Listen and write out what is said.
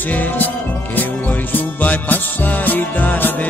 Que o anjo vai passar e dar a